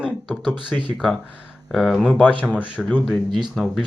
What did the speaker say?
Тобто психіка, ми бачимо, що люди дійсно в більш